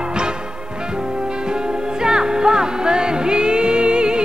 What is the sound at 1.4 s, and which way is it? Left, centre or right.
Music, right.